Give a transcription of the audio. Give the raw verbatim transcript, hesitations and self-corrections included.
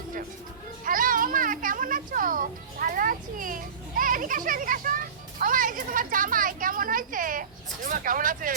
Hello মা, কেমন আছো? ভালো আছি। এই এদিকে আসো, এদিকে আসো। ও মা, এই যে তোমার জামাই, কেমন হয়েছে? কেমন আছে?